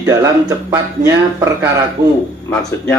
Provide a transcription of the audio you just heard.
Dalam cepatnya perkaraku, maksudnya.